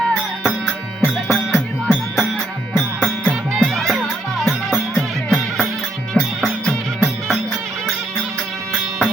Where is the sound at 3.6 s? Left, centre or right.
Centre.